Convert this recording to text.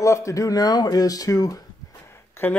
Left to do now is to connect.